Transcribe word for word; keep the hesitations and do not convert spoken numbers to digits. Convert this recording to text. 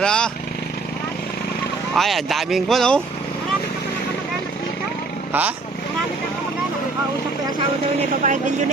Ay, ang daming ko, no? Marami ka palang kamag-anak dito. Ha? Marami kang kamag-anak. Nakausap ko yung asawa daw niya babae.